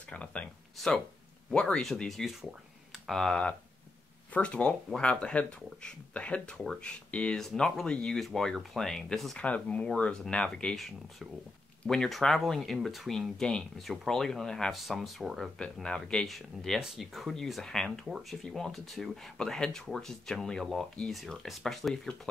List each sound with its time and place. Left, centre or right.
0.1 s speech: centre
9.4 s speech: centre
15.6 s speech: centre
18.0 s speech: centre